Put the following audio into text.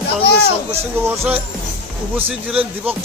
মাননীয় শঙ্কর সিংহ মহাশয় উপস্থিত ছিলেন, দীপক।